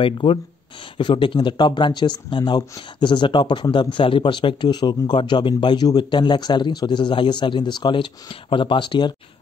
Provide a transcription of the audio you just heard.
Quite good if you're taking the top branches. And now this is the topper from the salary perspective. So got job in Byju with 10 lakh salary. So this is the highest salary in this college for the past year.